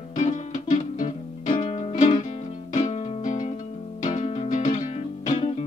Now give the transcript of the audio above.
(no speech)